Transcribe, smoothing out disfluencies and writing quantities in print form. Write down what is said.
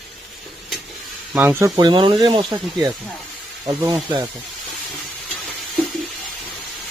মাংসের পরিমাণ অনুযায়ী মশলা ঠিকই আছে, অল্প মশলা আছে।